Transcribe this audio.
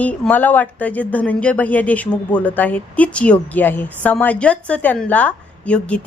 मला वाटतं जे धनंजय भैया देशमुख बोलत आहेत तीच योग्य आहे. समाजच त्यांना योग्य.